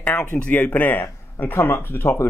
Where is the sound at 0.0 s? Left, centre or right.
Left.